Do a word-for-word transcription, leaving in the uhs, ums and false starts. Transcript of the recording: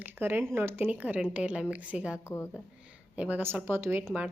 Current ನೋಡ್ತೀನಿ, ಕರೆಂಟೇ ಇಲ್ಲ ಮಿಕ್ಸಿಗೆ ಹಾಕುವಾಗ. ಇವಾಗ ಸ್ವಲ್ಪ ಹೊತ್ತು ವೇಟ್ ಮಾಡಿ.